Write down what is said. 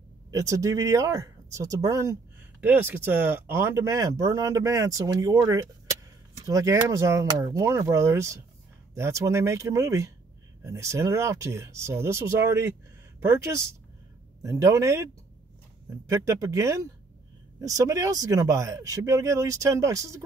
It's a DVDR. So it's a burn disc. It's a on-demand, burn on demand. So when you order it to like Amazon or Warner Brothers, that's when they make your movie and they send it off to you. So this was already purchased and donated and picked up again, and somebody else is going to buy it. Should be able to get at least 10 bucks. This is a